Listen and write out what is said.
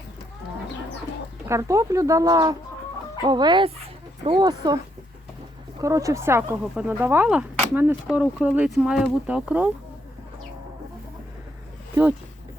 Картоплю дала, овес, просо. Коротше, всякого понадавала. У мене скоро у кролиць має бути окрол. Тьоть.